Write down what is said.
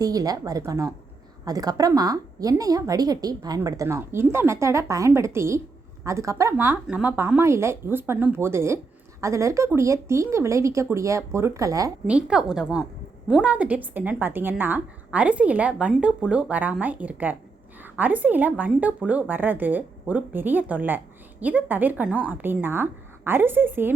தீயில வறுக்கணும். அதுக்கப்புறமா எண்ணெயை வடிகட்டி பயன்படுத்தணும். இந்த மெத்தடை பயன்படுத்தி அதுக்கப்புறமா நம்ம பாமாயிலை யூஸ் பண்ணும்போது அதில் இருக்கக்கூடிய தீங்கு விளைவிக்கக்கூடிய பொருட்களை நீக்க உதவும். மூணாவது டிப்ஸ் என்னன்னு பார்த்தீங்கன்னா, அரிசியில் வண்டு புழு வராமல் இருக்க. அரிசியில் வண்டு புழு வர்றது ஒரு பெரிய தொல்லை. இதை தவிர்க்கணும் அப்படின்னா அரிசி.